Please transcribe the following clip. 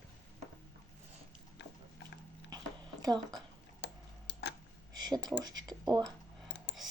Так. Ще трошечки. О.